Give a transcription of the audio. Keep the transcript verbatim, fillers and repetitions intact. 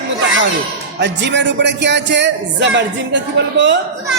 মুতাহাররিক। আর জিমের উপরে কি আছে? জবর। জিমকে কি বলবো?